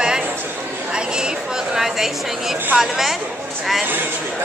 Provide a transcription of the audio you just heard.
A youth organisation, Youth Parliament, and